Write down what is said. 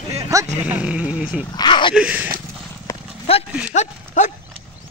हट हट हट हट।